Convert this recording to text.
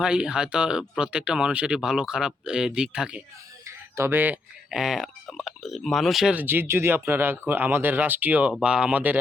ভাই, হয়তো প্রত্যেকটা মানুষেরই ভালো খারাপ দিক থাকে, তবে মানুষের জিত যদি আপনারা আমাদের রাষ্ট্রীয় বা আমাদের।